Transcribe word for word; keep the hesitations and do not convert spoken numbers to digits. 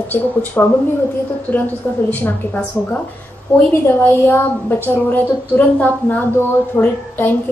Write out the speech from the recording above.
बच्चे को कुछ प्रॉब्लम भी होती है तो तुरंत उसका सोल्यूशन आपके पास होगा। कोई भी दवाई या बच्चा रो रहा है तो तुरंत आप ना दो, थोड़े टाइम के।